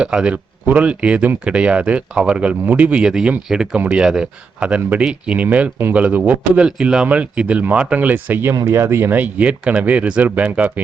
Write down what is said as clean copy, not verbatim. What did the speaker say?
அதில் குரல் ஏதும் கிடையாது. அவர்கள் முடிவு எதையும் எடுக்க முடியாது. அதன்படி இனிமேல் உங்களது ஒப்புதல் இல்லாமல் இதில் மாற்றங்களை செய்ய முடியாது என ஏற்கனவே reserve bank of